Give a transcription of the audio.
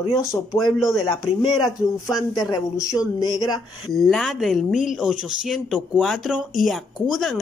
Glorioso pueblo de la primera triunfante revolución negra, la del 1804, y acudan.